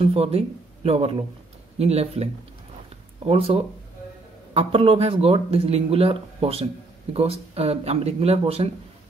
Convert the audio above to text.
For the lower lobe in left lung. Also, upper lobe has got this lingular portion, because lingular portion